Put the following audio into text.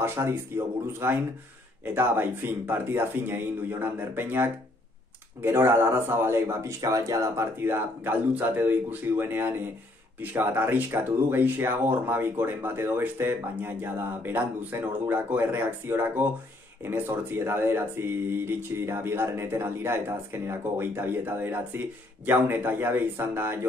Pasa dizkio buruz gain, eta bai, fin, partida fina egin du Jon Ander Peñak. Gerora Larrazabalek pixka bat jada partida galdutzat edo ikusi duenean, pixka bat arriskatu du gehixeago, hormabikoren bat edo beste, baina jada berandu zen ordurako erreakziorako, 18-9 iritsi dira bigarren etenaldira, eta azkenerako 22-9, jaun eta jabe izan da.